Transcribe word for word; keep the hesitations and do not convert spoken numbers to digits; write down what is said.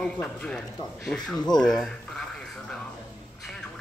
乌克兰不是完蛋？都死好的啊。